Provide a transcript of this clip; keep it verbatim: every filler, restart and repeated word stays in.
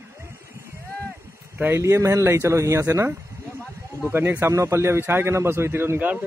ट्राइलिए महन लाई चलो यहाँ से ना, दुकानिया के सामने पल्लिया बिछाए के ना, बस वही तेरे निकाल।